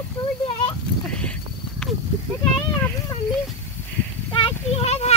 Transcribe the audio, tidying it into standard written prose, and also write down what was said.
तो यहाँ पे मम्मी काटती है।